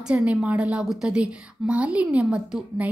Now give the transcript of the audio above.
ಆಚರಣೆ ಮಾಡಲಾಗುತ್ತದೆ. ಮಾಲಿನ್ಯ ಮತ್ತು.